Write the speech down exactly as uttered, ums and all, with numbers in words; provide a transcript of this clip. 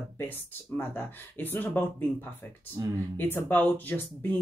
Best mother. It's not about being perfect. Mm. It's about just being.